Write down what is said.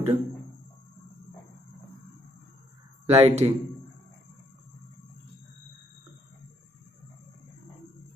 Lighting.